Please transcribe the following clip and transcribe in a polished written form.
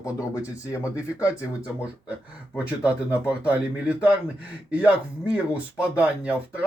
Подробиці цієї модифікації ви це можете прочитати на порталі Мілітарний. І як в міру спадання втрат.